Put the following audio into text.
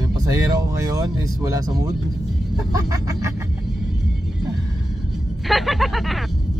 Yung pasahero ko ngayon is wala sa mood.